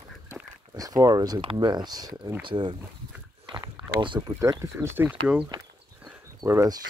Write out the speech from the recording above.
As far as its mass and also protective instincts go, whereas